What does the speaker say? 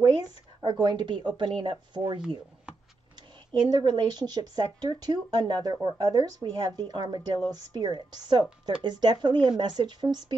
Ways are going to be opening up for you. In the relationship sector, to another or others, we have the armadillo spirit. So there is definitely a message from spirit.